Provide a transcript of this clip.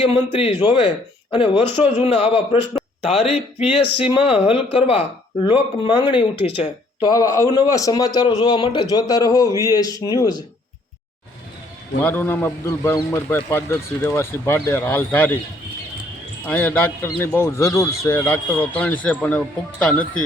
મંત્રી જોવે અને વર્ષો જૂના આવા પ્રશ્નો ધારી પીએચસીમાં હલ કરવા લોક માંગણી ઉઠી છે. તો આવા અવનવા સમાચારો જોવા માટે જોતા રહો વીએસ ન્યૂઝ. મારું નામ અબ્દુલભાઈ ઉમરભાઈ પાદરસી, રહેવાસી ભાડેર, હાલ ધારી. અહીંયા ડાક્ટરની બહુ જરૂર છે. ડાક્ટરો ત્રણ છે પણ પૂગતા નથી.